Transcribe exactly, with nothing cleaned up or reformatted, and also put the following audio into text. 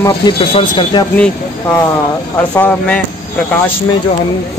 हम अपनी प्रेफर्स करते हैं अपनी अरफा में, प्रकाश में जो हम।